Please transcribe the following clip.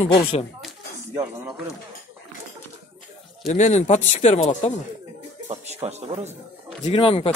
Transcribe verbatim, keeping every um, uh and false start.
Болушу эми. Сизге арзаныраак берем. Э, менин подписчиктерим алат да муну. Подписчик канча бар өзү? Жыйырма миң.